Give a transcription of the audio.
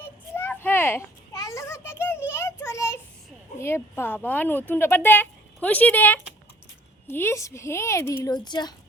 হ্যাঁ। থেকে নিয়ে চলে এসেছে। এ বাবা, নতুন রাবার দে, খুশি দে। ইস, ভেঙে দিল যা।